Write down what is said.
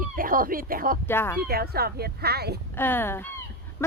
พี่แต๋วพี่แต๋ว จ้า พี่แต๋วชอบเห็ดไผ่ เออ ม